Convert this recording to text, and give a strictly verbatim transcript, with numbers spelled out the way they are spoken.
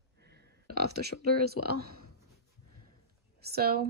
Off the shoulder as well. So.